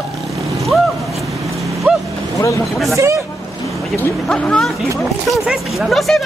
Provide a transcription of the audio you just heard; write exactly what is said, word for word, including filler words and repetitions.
¡Oh! ¡Oh! Sí. Oye, ajá. Entonces, no se